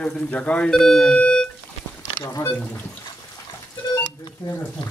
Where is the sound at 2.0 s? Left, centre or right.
Left.